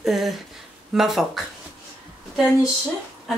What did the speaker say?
ما فوق. ثاني شيء.